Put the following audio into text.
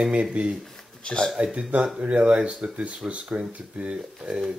May be. Just I did not realize that this was going to be a